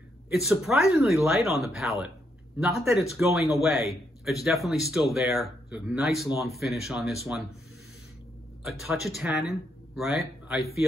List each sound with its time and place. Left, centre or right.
0.3 s speech: centre
8.6 s speech: centre
9.3 s speech: left
9.9 s speech: centre